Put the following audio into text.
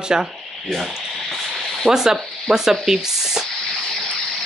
Sha. Yeah. What's up? What's up, peeps?